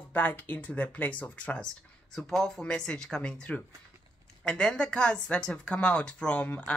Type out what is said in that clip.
Back into the place of trust. So powerful message coming through. And then the cards that have come out from